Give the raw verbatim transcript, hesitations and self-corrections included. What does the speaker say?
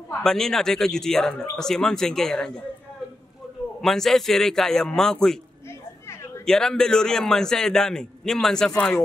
Bari ni naata i ka jutu yaran la parce que man feŋ ke yaran ja. Mansa ye feere ka ya makoyi. Yaran be lori ye mansa ye daamiŋ niŋ mansa faŋ yo.